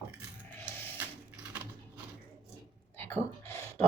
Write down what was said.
দেখো। তো।